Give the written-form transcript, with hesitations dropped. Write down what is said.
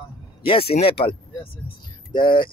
Yes, in Nepal. Yes.